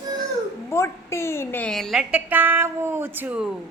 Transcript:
બુટ્ટીને લટકાવું છું.